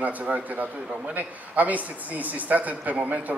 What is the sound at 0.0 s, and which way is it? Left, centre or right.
A woman's voice, right.